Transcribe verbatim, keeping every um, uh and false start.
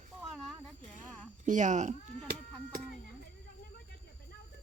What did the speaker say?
Giờ.